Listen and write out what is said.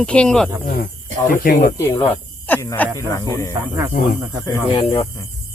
เข่งรถ เอา เข่งรถ จริงรถ ที่หน้าที่หลังนี่ 350นะครับพี่น้อง เงียนอยู่